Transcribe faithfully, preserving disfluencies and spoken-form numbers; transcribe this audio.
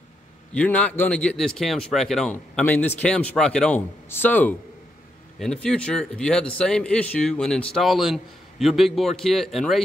You're not gonna get this cam sprocket on. I mean, this cam sprocket on. So, in the future, if you have the same issue when installing your big bore kit and race